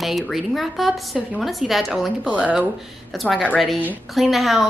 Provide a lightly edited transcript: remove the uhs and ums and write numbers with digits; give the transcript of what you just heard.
May reading wrap up. So if you want to see that, I will link it below. That's why I got ready. Clean the house.